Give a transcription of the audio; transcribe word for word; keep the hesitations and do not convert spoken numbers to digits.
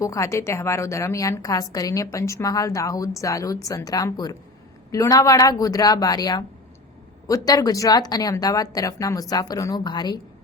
ખાતે તહેવારો દરમિયાન ખાસ કરીને પંચમહાલ, દાહોદ, ઝાલોદ, સંતરામપુર, લુણાવાડા, ગોધરા, બારિયા, ઉત્તર ગુજરાત અને અમદાવાદ તરફના મુસાફરોનો ભારે.